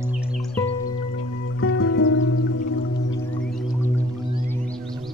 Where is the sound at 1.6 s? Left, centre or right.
Left.